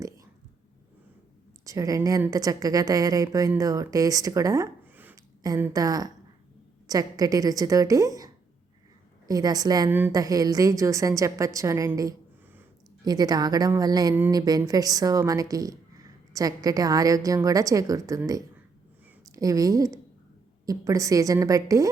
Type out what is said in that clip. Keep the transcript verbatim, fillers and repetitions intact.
చూడండి ఎంత చక్కగా తయారైపోయిందో, టేస్ట్ కూడా ఎంత చక్కటి రుచితోటి. ఇది అసలు ఎంత హెల్దీ జ్యూస్ అని చెప్పచ్చునండి. ఇది తాగడం వల్ల ఎన్ని బెనిఫిట్స్ మనకి, చక్కటి ఆరోగ్యం కూడా చేకూరుతుంది. ఇవి ఇప్పుడు సీజన్ బట్టి.